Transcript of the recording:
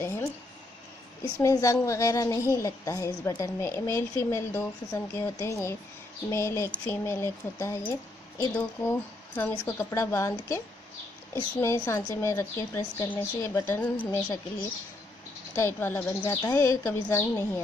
हैं। इसमें जंग वगैरह नहीं लगता है इस बटन में। मेल फीमेल दो किस्म के होते हैं, ये मेल एक फीमेल एक होता है। ये दो को हम इसको कपड़ा बांध के इसमें सांचे में रख के प्रेस करने से ये बटन हमेशा के लिए टाइट वाला बन जाता है, ये कभी जंग नहीं।